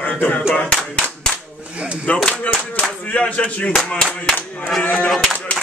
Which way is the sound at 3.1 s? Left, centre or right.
Left.